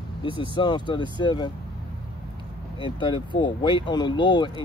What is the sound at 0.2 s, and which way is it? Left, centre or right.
Speech, centre.